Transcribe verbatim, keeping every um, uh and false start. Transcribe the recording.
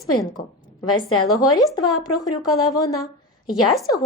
Свинку. Веселого Різдва, прохрюкала вона. Я сьогодні.